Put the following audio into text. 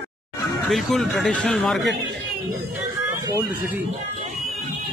बिल्कुल traditional market of old city.